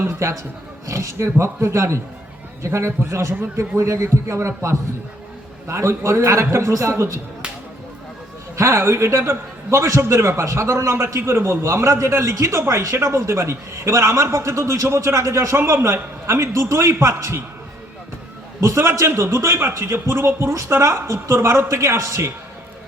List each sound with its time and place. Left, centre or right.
0.0 s a man's voice: right
8.5 s a man's voice: right
18.6 s a man's voice: right